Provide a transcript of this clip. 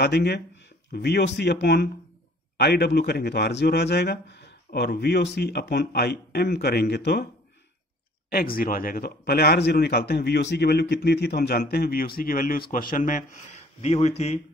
देंगे। VOC upon IW करेंगे तो R0 आ जाएगा और VOC upon IM करेंगे तो X0 आ जाएगा। तो पहले R0 निकालते हैं। VOC की वैल्यू कितनी थी, तो हम जानते हैं VOC की वैल्यू इस क्वेश्चन में दी हुई थी।